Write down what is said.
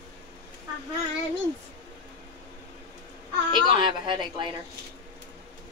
It means. He gonna have a headache later.